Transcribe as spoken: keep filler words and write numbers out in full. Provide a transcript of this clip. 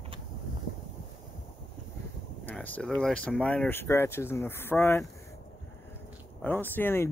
It look like some minor scratches in the front. I don't see any.